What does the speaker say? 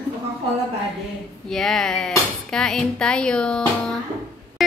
Coca-Cola body. Yes, kain tayo.